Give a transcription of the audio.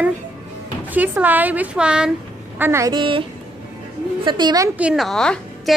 Cheese slice, which one? อันไหนดี สตีเวนกินเหรอ เจ